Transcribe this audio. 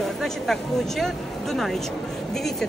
Значить так, получили Дунаєчку. Дивіться.